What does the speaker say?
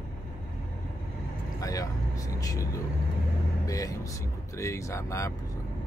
Aí, ó, sentido BR-153, Anápolis, ó.